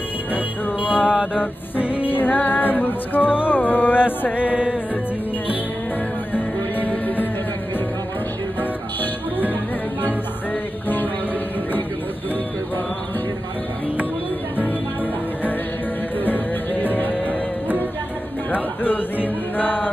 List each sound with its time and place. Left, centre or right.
0.8 s mantra: right
2.0 s music: left
4.4 s music: right
6.3 s music: left
16.3 s music: left